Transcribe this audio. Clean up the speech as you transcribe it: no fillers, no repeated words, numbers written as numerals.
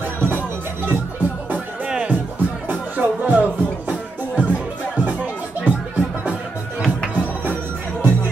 Yeah. Show love.